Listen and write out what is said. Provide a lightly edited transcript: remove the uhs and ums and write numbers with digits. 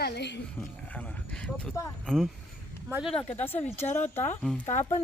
हा ना. पप्पा, माझ्या डोक्यात असा विचार होता का आपण.